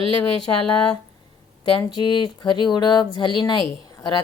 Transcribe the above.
वल्लभेशाला त्यांची खरी ओळख झाली नाही.